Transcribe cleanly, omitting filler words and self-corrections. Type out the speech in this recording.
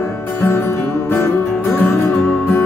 (no speech)